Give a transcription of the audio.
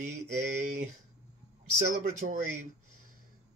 Be a celebratory.